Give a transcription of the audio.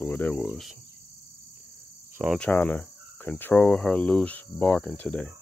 What that was. So I'm trying to control her loose barking today.